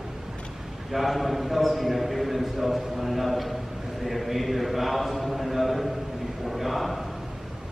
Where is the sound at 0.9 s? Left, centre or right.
Centre.